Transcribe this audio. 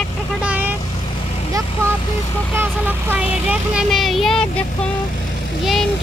Tractor खड़ा है। देखो आप इसको कैसा लगता है ये देखने में। ये देखो ये इनकी।